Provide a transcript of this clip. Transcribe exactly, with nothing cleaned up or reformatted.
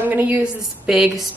I'm gonna use this big